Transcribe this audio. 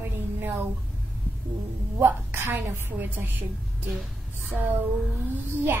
Already know what kind of words I should do. So yeah.